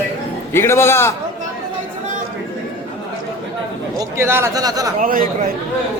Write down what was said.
इकडे बघा. ओके, झाला, चला चला. एक राहील.